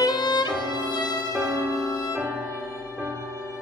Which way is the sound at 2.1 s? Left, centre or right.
Right.